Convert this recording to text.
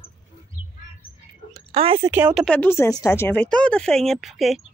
Ah, essa aqui é outra P200, tadinha. Veio toda feinha porque...